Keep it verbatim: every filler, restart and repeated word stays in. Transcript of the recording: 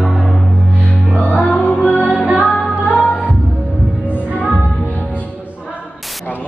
Walau betapa besar. Kamu.